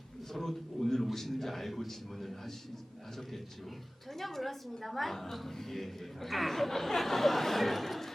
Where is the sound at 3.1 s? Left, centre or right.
Centre.